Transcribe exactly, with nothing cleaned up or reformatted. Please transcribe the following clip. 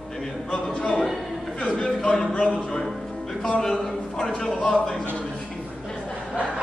Amen. Brother Joey. It feels good to call you Brother Joey. We've called, it, we've called each other a lot of things over the years.